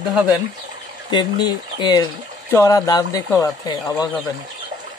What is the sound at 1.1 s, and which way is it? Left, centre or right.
Speech, centre.